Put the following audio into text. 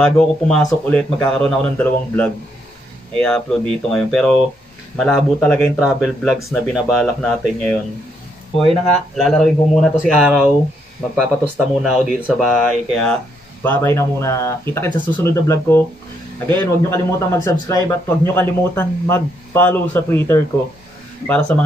Bago ako pumasok ulit, magkakaroon ako ng dalawang vlog i-upload dito ngayon. Pero malabo talaga yung travel vlogs na binabalak natin ngayon. So yun na nga, lalaroin ko muna to si Araw. Magpapatusta muna ako dito sa bahay. Kaya bye-bye na muna. Kita-kits sa susunod na vlog ko. Again, huwag nyo kalimutan mag-subscribe at huwag nyo kalimutan mag-follow sa Twitter ko para sa mga